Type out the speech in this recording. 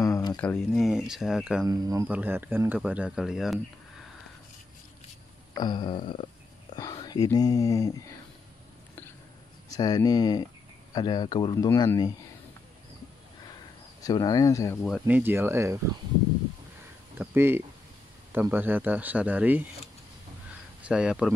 Kali ini saya akan memperlihatkan kepada kalian ini saya ini ada keberuntungan nih. Sebenarnya saya buat nih JLF, tapi tanpa saya sadari saya.